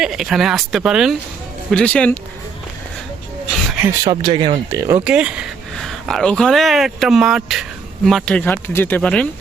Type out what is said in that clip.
এখানে আসতে পারেন, বুঝেছেন, সব জায়গার মধ্যে। ওকে, আর ওখানে একটা মাঠের ঘাট যেতে পারেন।